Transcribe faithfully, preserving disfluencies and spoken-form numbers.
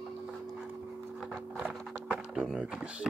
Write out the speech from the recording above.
Don't know if you can see.